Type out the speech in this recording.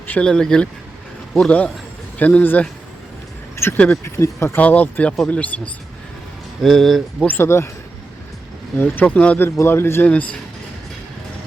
Şeylerle gelip burada kendinize küçük de bir piknik, kahvaltı yapabilirsiniz. Bursa'da çok nadir bulabileceğiniz.